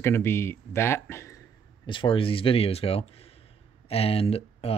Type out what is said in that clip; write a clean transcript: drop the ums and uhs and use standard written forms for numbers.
Going to be that as far as these videos go, and